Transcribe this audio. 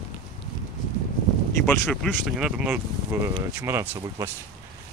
И большой плюс, что не надо много в чемодан с собой класть.